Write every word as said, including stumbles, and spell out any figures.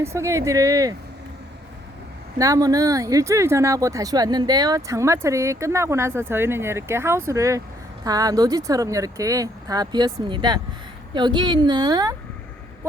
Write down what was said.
소개해드릴 나무는 일주일 전하고 다시 왔는데요. 장마철이 끝나고 나서 저희는 이렇게 하우스를 다 노지처럼 이렇게 다 비웠습니다. 여기 있는